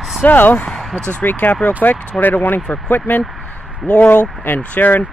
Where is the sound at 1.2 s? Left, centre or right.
Left.